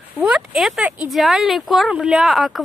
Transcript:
Вот это идеальный корм для